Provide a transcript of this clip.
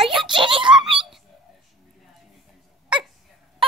Are you cheating on me?